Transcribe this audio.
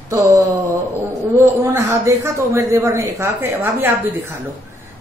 तो वो उन्होंने हाथ देखा तो मेरे देवर ने कहा कि भाभी आप भी दिखा लो।